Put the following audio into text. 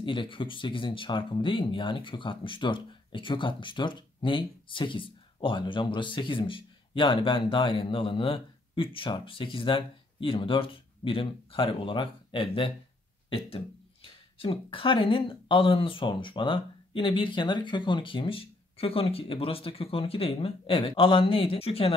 ile kök 8'in çarpımı değil mi? Yani kök 64. Kök 64 ne? 8. O halde hocam burası 8'miş. Yani ben dairenin alanını 3 çarpı 8'den 24 birim kare olarak elde ettim. Şimdi karenin alanını sormuş bana. Yine bir kenarı kök 12'ymiş. Kök 12, burası da kök 12 değil mi? Evet. Alan neydi? Şu kenar.